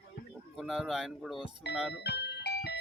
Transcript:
ఒప్పుకున్నారు. ఆయన కూడా వస్తున్నారు.